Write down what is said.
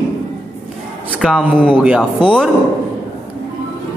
इसका मुंह हो गया 4।